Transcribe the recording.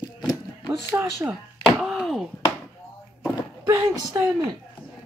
But Sasha! Oh! Bank statement!